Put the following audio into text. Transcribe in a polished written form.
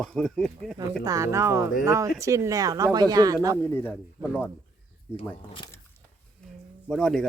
หลวงตาเราชินแล้วเราบ่ ยามกลางคืน ย่าน ก็นอนอยู่นี่แหละนี่มันร้อนอีกไหมบ่นอนนี่ก็